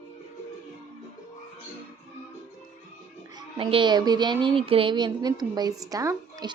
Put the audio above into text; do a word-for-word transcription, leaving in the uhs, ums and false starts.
ನನಗೆ ಬಿರಿಯಾನಿ ಗ್ರೇವಿ ಅಂದರೆ ತುಂಬ ಇಷ್ಟ.